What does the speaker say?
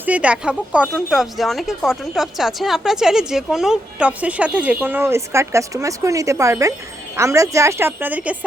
দিয়ে দেখাবো cotton tops দিয়ে। অনেকে কটন টপস আছেন, আপনারা চাইলে যে কোনো টপসের সাথে যে কোনো স্কার্ট কাস্টমাইজ করে নিতে পারবেন। আমরা জাস্ট আপনাদেরকে।